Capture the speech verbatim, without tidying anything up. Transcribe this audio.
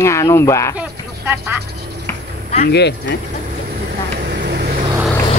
Nganu, Mbah. Bukan, Pak. Nggih.